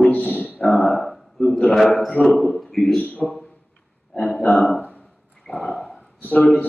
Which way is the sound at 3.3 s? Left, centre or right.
Left.